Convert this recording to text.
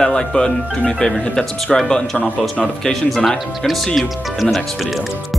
That like button, do me a favor and hit that subscribe button, turn on post notifications, and I'm going to see you in the next video.